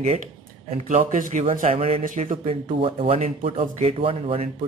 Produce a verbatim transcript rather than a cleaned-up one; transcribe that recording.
Gate, and clock is given simultaneously to pin to one input of gate one and one input.